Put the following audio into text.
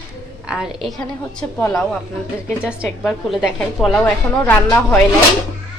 আর এখানে হচ্ছে পোলাও, আপনাদেরকে জাস্ট একবার খুলে দেখাই। পোলাও এখনো রান্না হয় নাই।